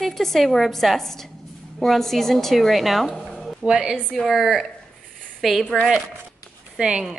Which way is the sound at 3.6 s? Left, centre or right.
Centre.